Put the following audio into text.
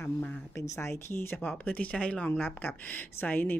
ำมาเป็นไซส์ที่เฉพาะเพื่อที่จะให้รองรับกับไซส์ใน